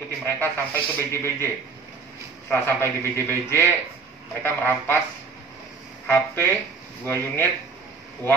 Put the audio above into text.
Ikuti mereka sampai ke BJBJ. Setelah sampai di BJBJ, mereka merampas HP 2 unit, uang.